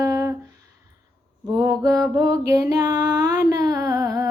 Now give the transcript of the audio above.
भोग भोग्य ज्ञान.